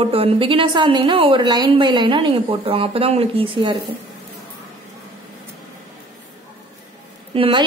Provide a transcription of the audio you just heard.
போட்டு வரணும். பிகினர்ஸாக இருந்தீங்கன்னா ஒவ்வொரு லைன் பை லைனாக நீங்கள் போட்டு வாங்க, அப்போ தான் உங்களுக்கு ஈஸியாக இருக்கும். இந்த மாதிரி.